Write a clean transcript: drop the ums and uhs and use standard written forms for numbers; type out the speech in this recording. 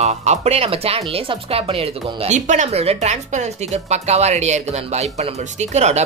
அப்படியே நம்ம சேனலையும் சப்ஸ்கிரைப் பண்ணி எடுத்துக்கோங்க. இப்போ நம்மளோட டிரான்ஸ்பரண்ட் ஸ்டிக்கர் பக்காவா ரெடியா இருக்கு நண்பா. இப்போ நம்மளோட ஸ்டிக்கரோட